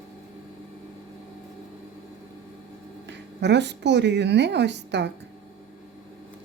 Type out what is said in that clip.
Розпорюю не ось так.